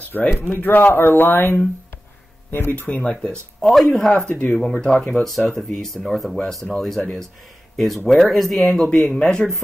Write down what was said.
Right? And we draw our line in between like this. All you have to do when we're talking about south of east and north of west and all these ideas is where is the angle being measured